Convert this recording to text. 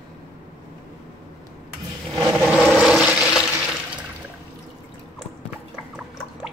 (no speech)